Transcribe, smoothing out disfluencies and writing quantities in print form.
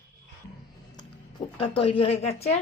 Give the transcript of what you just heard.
পুরটা তৈরি হয়ে গেছে।